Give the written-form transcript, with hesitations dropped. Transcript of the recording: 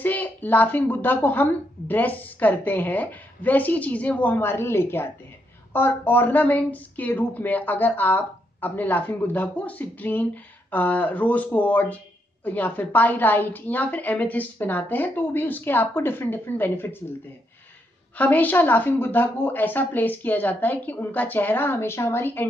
जैसे लाफिंग बुद्धा को हम ड्रेस करते हैं वैसी चीजें वो हमारे लिए लेके आते हैं। और ऑर्नामेंट्स के रूप में अगर आप अपने लाफिंग बुद्धा को सिट्रीन, रोज क्वार्ट्ज या फिर पाइराइट या फिर एमेथिस्ट पहनाते हैं तो भी उसके आपको different different benefits मिलते हैं। हमेशा लाफिंग बुद्धा को ऐसा प्लेस किया जाता है कि उनका चेहरा हमेशा हमारी।